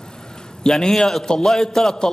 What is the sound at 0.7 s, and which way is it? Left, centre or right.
A man's voice, centre.